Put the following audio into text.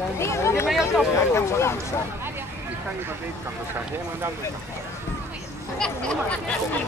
Ik kan je van deze kant, dat gaat helemaal aan de andere kant.